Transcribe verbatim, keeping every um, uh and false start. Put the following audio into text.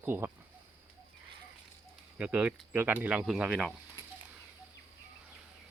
คู่ครับ เดี๋ยวเจอเจอกันที่รังผึ้งครับพี่น้อง